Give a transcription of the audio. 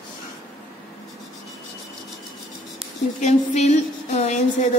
You can feel inside the